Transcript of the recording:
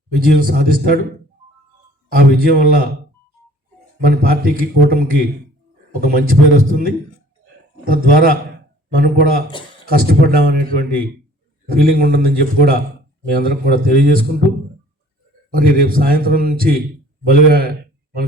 విజయం సాధిస్తాడు. ఆ విజయం వల్ల మన పార్టీకి, కూటమికి ఒక మంచి పేరు వస్తుంది. తద్వారా మనం కూడా కష్టపడ్డామనేటువంటి ఫీలింగ్ ఉంటుందని చెప్పి కూడా మీ అందరికి కూడా తెలియజేసుకుంటూ, మరి రేపు సాయంత్రం నుంచి బలిగా మన.